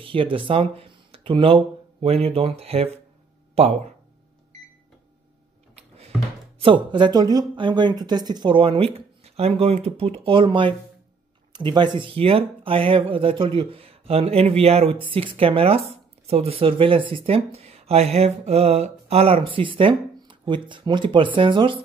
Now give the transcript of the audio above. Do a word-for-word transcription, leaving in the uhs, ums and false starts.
Hear the sound to know when you don't have power. So, as I told you, I'm going to test it for one week. I'm going to put all my devices here. I have, as I told you, an N V R with six cameras, so the surveillance system. I have an alarm system with multiple sensors.